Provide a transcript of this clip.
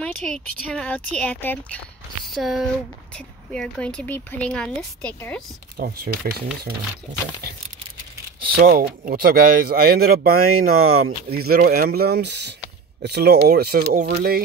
My YouTube channel, LTFM. So we are going to be putting on the stickers. Oh, so you're facing this one. Okay. So what's up, guys? I ended up buying these little emblems. It's a little old. It says overlay.